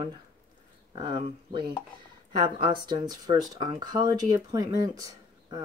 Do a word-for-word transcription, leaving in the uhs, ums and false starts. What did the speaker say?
Um, we have Austin's first oncology appointment.